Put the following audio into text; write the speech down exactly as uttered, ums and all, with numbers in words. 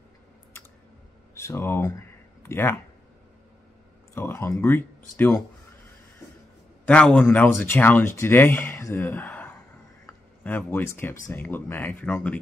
So, yeah. So hungry still. That one, that was a challenge today. The, that voice kept saying, look, man, if you're not gonna